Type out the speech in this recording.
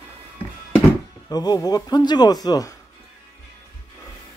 여보, 뭐가 편지가 왔어.